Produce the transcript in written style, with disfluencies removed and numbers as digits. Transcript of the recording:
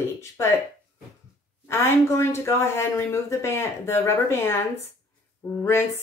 Bleach, but I'm going to go ahead and remove the rubber bands, rinse.